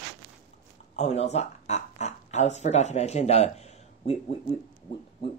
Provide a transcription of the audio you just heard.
Oh, and also, I also forgot to mention that we.